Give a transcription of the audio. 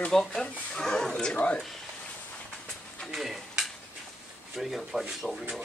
A bolt cutter? That's right. Yeah. Where are you going to plug your soldering iron?